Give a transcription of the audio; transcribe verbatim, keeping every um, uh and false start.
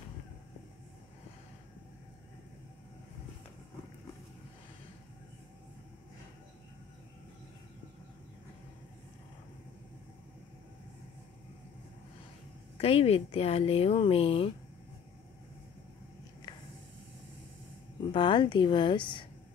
कई विद्यालयों में बाल दिवस।